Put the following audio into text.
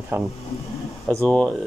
Kann. Also.